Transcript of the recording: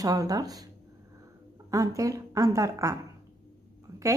Shoulders until underarm. Okay.